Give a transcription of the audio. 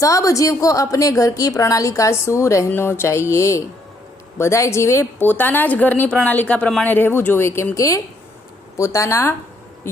सब जीव को अपने घर की प्रणालिका सु रहनो चाहिए. બધાય જીવે પોતાના જ ઘરની પ્રણાલિકા પ્રમાણે રહેવું જોઈએ, કેમ કે પોતાના.